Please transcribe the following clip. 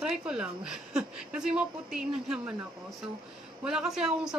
Try ko lang. Kasi maputi na naman ako. So, wala kasi akong